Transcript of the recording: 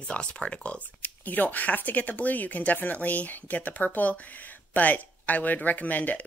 Exhaust particles. You don't have to get the blue. You can definitely get the purple, but I would recommend